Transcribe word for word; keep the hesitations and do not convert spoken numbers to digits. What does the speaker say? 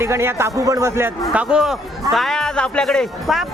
ठिकाणी या काकू पण बसल्यात. काकू, काय आज आपल्याकडे?